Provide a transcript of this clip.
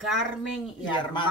Carmen y Armando.